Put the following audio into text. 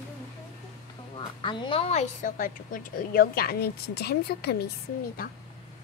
햄스터가 안 나와 있어가지고 여기 안에 진짜 햄스터이 있습니다.